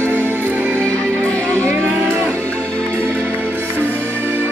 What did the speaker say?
すげえな。